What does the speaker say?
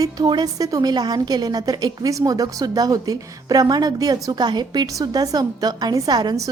थोडेसे तुम्ही लहान केले ना तर 21 मोदक सुद्धा होतील. प्रमाण अगदी अचूक आहे, पीठ सुद्धा संपतं आणि सारण.